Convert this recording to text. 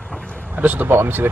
And just at the bottom you see the